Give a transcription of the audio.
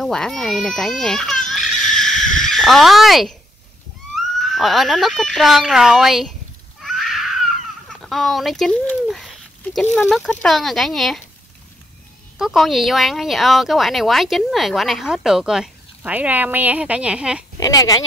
Cái quả này nè cả nhà. Ôi ôi ôi, nó nứt hết trơn rồi. Ồ, nó chín, nó nứt hết trơn rồi cả nhà. Có con gì vô ăn hay gì? Cái quả này quá chín rồi, quả này hết được rồi. Phải ra me ha cả nhà ha. Đây nè cả nhà.